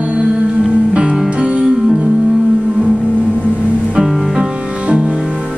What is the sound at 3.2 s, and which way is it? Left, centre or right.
Vehicle, right.